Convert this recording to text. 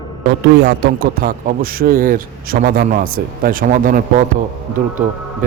যতই আতঙ্ক থাক, অবশ্যই এর সমাধানও আছে, তাই সমাধানের পথও দ্রুত।